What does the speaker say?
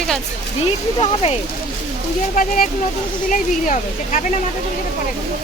ঠিক আছে। বিক্রি তো হবে, পুজোর বাজারে একটু নতুন নতুন দিলেই বিক্রি হবে, সে খাবে না মাথা তুলে সেটা পরে।